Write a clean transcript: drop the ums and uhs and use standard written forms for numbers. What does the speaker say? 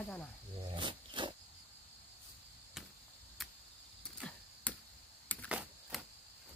하잖아. 예.